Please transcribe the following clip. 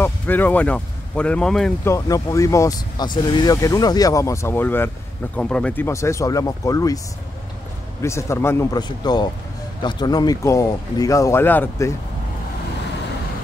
Pero bueno, por el momento no pudimos hacer el video, que en unos días vamos a volver. Nos comprometimos a eso, hablamos con Luis. Luis está armando un proyecto gastronómico ligado al arte.